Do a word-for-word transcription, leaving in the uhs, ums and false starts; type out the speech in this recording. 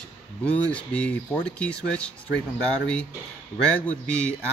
Blue is be for the key switch, straight from battery. Red would be